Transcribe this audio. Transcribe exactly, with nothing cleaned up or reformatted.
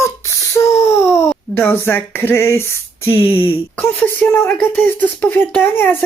No co? Do zakrystii. Konfesjonał Agata jest do spowiadania, a.